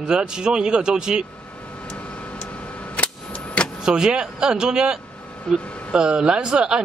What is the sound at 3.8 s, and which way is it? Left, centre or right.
A woman's voice, right.